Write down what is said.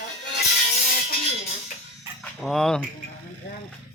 อ๋อ